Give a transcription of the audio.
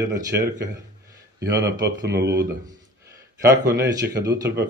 Jedna ćerka i ona potpuno luda. Kako neće kad utroba.